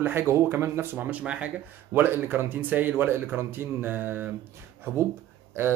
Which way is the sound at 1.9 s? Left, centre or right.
Right.